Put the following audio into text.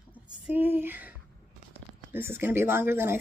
Let's see. This is going to be longer than I